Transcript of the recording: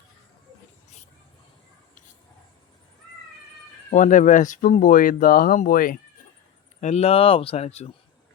ഓന്റെ വിശപ്പും പോയി, ദാഹം പോയി, എല്ലാം അവസാനിച്ചു.